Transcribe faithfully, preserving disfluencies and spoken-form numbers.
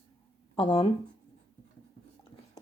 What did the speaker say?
Alan.